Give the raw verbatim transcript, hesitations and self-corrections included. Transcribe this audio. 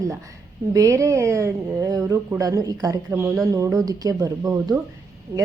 ಅಲ್ಲ, ಬೇರೆಯವರು ಕೂಡ ಈ ಕಾರ್ಯಕ್ರಮವನ್ನು ನೋಡೋದಕ್ಕೆ ಬರಬಹುದು.